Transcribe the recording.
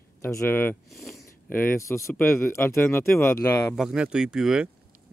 Także jest to super alternatywa dla bagnetu i piły.